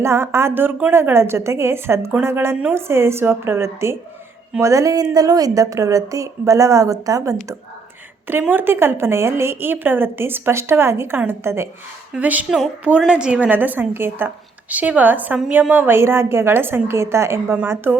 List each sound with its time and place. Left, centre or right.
0.0 s a woman's voice: right
4.6 s a woman's voice: right
8.3 s a woman's voice: right
12.1 s a woman's voice: right
12.5 s a sound: centre
13.1 s a woman's voice: centre
16.0 s a woman's voice: right
17.9 s a woman's voice: right